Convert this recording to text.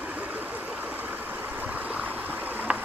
(no speech)